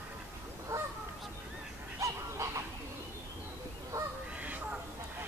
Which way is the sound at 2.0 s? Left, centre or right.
Right.